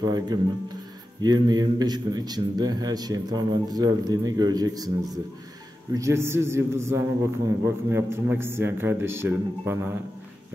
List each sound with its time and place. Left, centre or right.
0.0 s a man's voice: centre